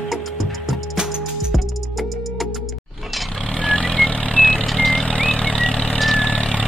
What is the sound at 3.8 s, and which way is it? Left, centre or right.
Vehicle, centre.